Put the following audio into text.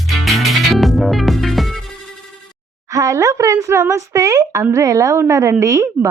Hello friends, నమస్తే. అందరూ ఎలా ఉన్నారండి?